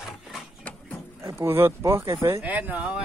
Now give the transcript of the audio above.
É pros outros porcos, quem fez? É não,